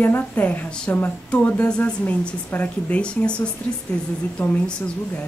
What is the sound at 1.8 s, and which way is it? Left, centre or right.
Speech, left.